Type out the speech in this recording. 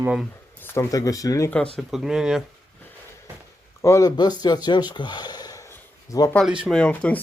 Mam z tamtego silnika, sobie podmienię. Ale bestia ciężka. Złapaliśmy ją w ten